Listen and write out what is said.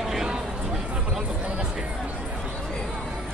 やっぱりあんたのこのバスケ。